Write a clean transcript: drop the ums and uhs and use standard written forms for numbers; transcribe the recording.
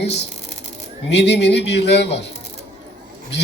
Mini mini birler var.